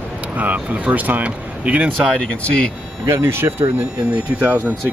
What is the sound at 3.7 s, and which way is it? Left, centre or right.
Speech, right.